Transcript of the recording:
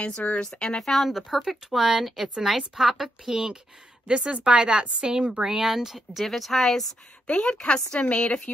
And I found the perfect one. It's a nice pop of pink. This is by that same brand, Divitize. They had custom made a few